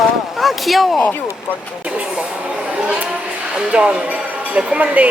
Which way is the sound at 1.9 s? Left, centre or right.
Right.